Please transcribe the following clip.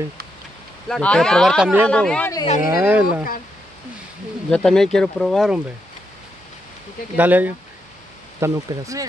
Yo quiero probar también, vos. Yo también quiero probar, hombre. Dale ahí. Dame un pedacito.